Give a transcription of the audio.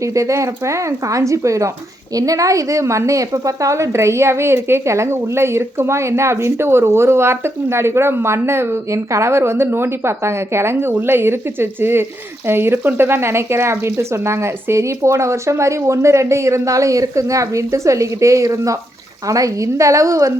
தான் இருப்பேன், காஞ்சி போயிடும். என்னடா இது மண் எப்போ பார்த்தாலும் ட்ரையாகவே இருக்கே, கிழங்கு உள்ளே இருக்குமா என்ன அப்படின்ட்டு ஒரு ஒரு வாரத்துக்கு முன்னாடி கூட மண்ணை என் கணவர் வந்து நோண்டி பார்த்தாங்க. கிழங்கு உள்ளே இருக்குச்சச்சு, இருக்குன்ட்டு தான் நினைக்கிறேன் அப்படின்ட்டு சொன்னாங்க. சரி, போன வருஷம் மாதிரி 1 2 இருந்தாலும் இருக்குங்க அப்படின்ட்டு சொல்லிக்கிட்டே இருந்தோம். ஆனால் இந்த அளவு வந்து.